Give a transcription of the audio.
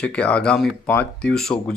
છે કે આગામી 5 દિવસો.